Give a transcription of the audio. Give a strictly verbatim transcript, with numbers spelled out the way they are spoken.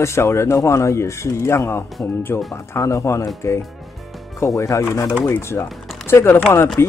小人的话呢也是一样啊，我们就把它的话呢给扣回它原来的位置啊。这个的话呢比。